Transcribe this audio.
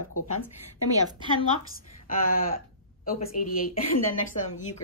Cool pens. Then we have Penlux, Opus 88, and then next to them, Euchre.